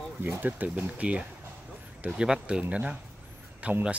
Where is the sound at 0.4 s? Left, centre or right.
Right.